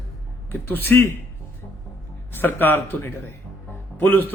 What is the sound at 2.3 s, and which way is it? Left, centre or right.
A man's voice, left.